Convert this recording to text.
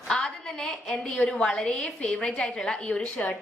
ആദ്യം തന്നെ എന്റെ ഈ ഒരു വളരെ ഫേവറേറ്റ് ആയിട്ടുള്ള ഈ ഒരു ഷർട്ട്.